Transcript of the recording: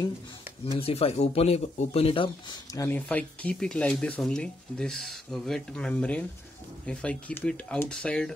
Means if I open it up and if I keep it like this only, this wet membrane, if I keep it outside.